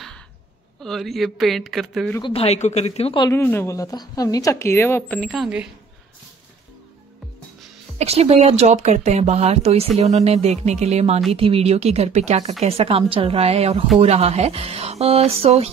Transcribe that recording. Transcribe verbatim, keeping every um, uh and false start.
और ये पेंट करते हुए रुको भाई को करी थी मैं कॉल, उन्होंने बोला था हम नहीं चक्की रहे, वो अपन नहीं कहाँ गए। एक्चुअली भैया जॉब करते हैं बाहर, तो इसलिए उन्होंने देखने के लिए मांगी थी वीडियो कि घर पे क्या कैसा काम चल रहा है और हो रहा है। सो।